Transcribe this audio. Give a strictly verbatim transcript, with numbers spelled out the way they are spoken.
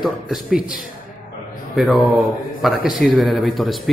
Speech. Pero, ¿para qué sirve el elevator speech?